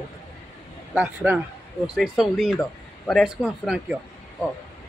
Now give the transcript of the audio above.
Da Fran. Vocês são lindos, ó. Parece com a Fran aqui, ó. Ó.